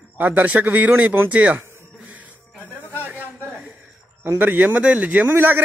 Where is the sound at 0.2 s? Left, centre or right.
Right.